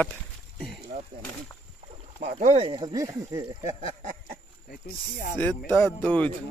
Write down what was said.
Matou, velho? Você tá doido.